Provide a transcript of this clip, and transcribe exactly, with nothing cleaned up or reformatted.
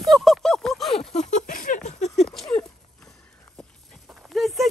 That's